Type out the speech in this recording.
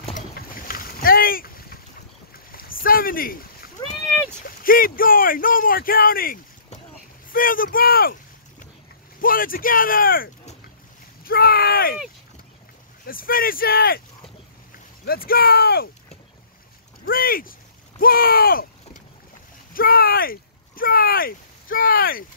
8, 70. Reach! Keep going. No more counting. Feel the boat. Pull it together. Drive. Reach! Let's finish it. Let's go. Reach. Pull. Drive. Drive. Drive.